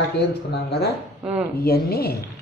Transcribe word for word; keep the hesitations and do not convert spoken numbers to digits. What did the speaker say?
వేయించుకున్నాం కదా, ఇవన్నీ.